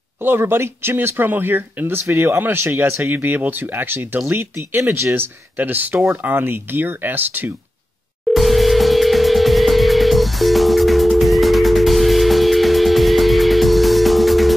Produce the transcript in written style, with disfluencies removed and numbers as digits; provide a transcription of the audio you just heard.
Hello everybody, Jimmy is Promo here. In this video, I'm going to show you guys how you'd be able to actually delete the images that is stored on the Gear S2.